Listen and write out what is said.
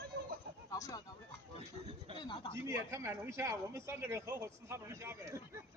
打不了，打不了。这哪打？吉米，他买龙虾，我们三个人合伙吃他龙虾呗。